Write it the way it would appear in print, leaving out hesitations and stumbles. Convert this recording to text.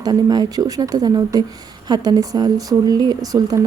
हाताने मायाची उष्णता जाणवते. हाताने साल सोलताना.